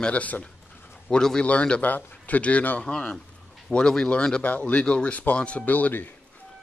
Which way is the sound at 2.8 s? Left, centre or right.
Centre.